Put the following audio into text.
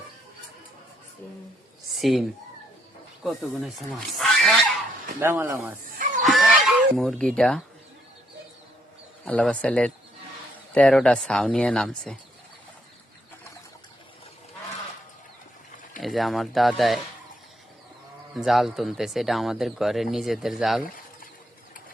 সিম। কত গুণ হয়েছে মাছ, দামালা মাছ। মুরগিটা আল্লাহ বাসালে 13টা ছাউ নিয়ে নামছে। এই যে আমার দাদায় জাল তুলতেছে, এটা আমাদের ঘরের নিজেদের জাল।